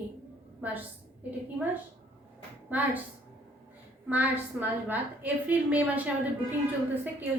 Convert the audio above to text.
March, এটা কি মাস? March, March মাস বাদ, এপ্রিল মে মাসে আমাদের বুকিং চলতেছে। কেউ